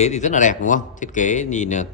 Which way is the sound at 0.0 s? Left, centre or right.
Left.